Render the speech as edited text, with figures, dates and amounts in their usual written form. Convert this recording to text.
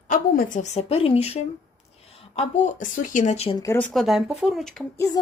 Або ми це все перемішуємо, або сухі начинки розкладаємо по формочкам і